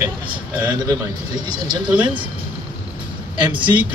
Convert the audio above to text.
Never mind. Ladies and gentlemen, MC.